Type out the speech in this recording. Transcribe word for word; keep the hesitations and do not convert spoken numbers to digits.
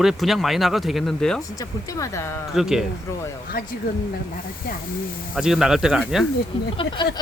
올해 분양 많이 나가도 되겠는데요? 진짜 볼 때마다 그러게. 부러워요. 아직은 나- 나갈 때 아니에요. 아직은 나갈 때가 아니야?